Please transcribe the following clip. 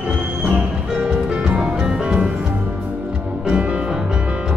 (no speech)